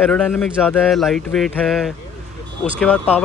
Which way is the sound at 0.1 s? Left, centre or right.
Centre.